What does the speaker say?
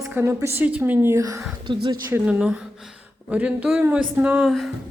Ласка, напишіть мені, тут зачинено. Орієнтуємось на.